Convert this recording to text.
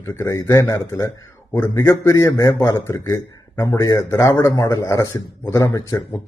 இருக்கிற இதே நேரத்தில் ஒரு மிகப்பெரிய மேம்பாலத்திற்கு நம்முடைய திராவிட மாடல் அரசின் முதலமைச்சர்.